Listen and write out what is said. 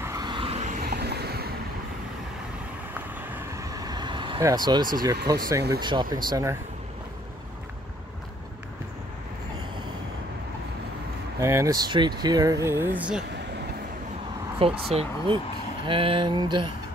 Yeah, so this is your Cote St. Luc Shopping Center. And this street here is Cote St. Luc and